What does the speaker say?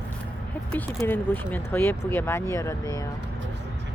햇빛이 드는 곳이면 더 예쁘게 많이 열었네요.